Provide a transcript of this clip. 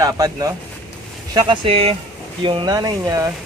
Lapad, no? Siya kasi, yung nanay niya,